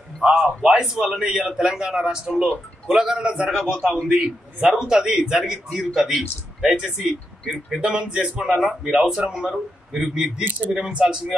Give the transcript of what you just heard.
ఆ వాయిస్ వల్లనే ఇవాళ తెలంగాణ రాష్ట్రంలో కులగణన జరగబోతా ఉంది, జరుగుతుంది, జరిగి తీరుతుంది. దయచేసి మీరు పెద్ద మంది చేసుకోండి అన్న, మీరు అవసరం ఉన్నారు, మీరు మీ దీక్ష విరమించాల్సిందిగా.